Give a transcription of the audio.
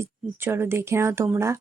চলো দেখে নাও তোমরা।